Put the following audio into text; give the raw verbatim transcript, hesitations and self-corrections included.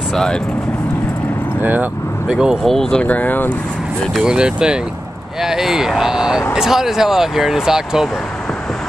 Side. Yeah, big old holes in the ground. They're doing their thing. Yeah, hey, uh, it's hot as hell out here and it's October.